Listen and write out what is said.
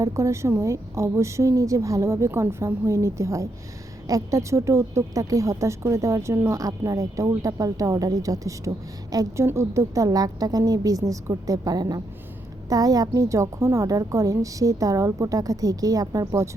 Order করার সময় অবশ্যই নিজে ভালোভাবে কনফার্ম হয়ে নিতে হয়। একটা ছোট উদ্যোক্তাকে হতাশ করে দেওয়ার জন্য আপনার একটা উল্টাপাল্টা অর্ডারই যথেষ্ট। একজন উদ্যোক্তা লাখ টাকা নিয়ে বিজনেস করতে পারে না। তাই আপনি যখন অর্ডার করেন, সে তার অল্প টাকা থেকেই আপনার পছন্দ।